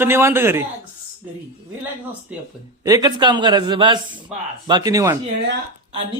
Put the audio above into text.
निवांत घरी. Relax, घरी रिलॅक्स असते आपण. एकच काम करायचं बस. बस. बाकी निवांत. शेळ्या आणि.